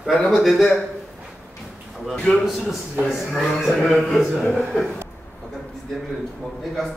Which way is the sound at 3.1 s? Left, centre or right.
Centre.